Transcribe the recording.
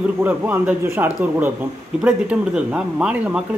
இவர் கூட இருப்போம், அந்த 5 வருஷம் அடுத்தவர் கூட இருப்போம். இப்படியே திட்டமிடுதல்னா மாநில மக்களுக்கு.